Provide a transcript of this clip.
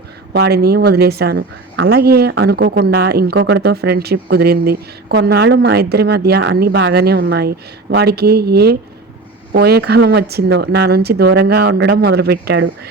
వాడిని వదిలేశాను. అలాగే అనుకోకుండా ఇంకొకడితో ఫ్రెండ్షిప్ కుదిరింది. కొన్నాళ్ళు మా ఇద్దరి మధ్య అన్నీ బాగానే ఉన్నాయి. వాడికి ఏ పోయే కాలం వచ్చిందో నా నుంచి దూరంగా ఉండడం మొదలుపెట్టాడు.